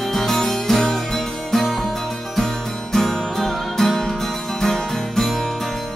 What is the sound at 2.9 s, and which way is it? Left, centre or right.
Music, centre.